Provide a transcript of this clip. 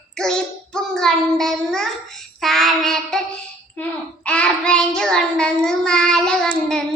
ക്ലിപ്പും കൊണ്ടുവന്ന്, സാധനമായിട്ട് air band കൊണ്ടുവന്ന്, മാല കൊണ്ടുവന്ന്.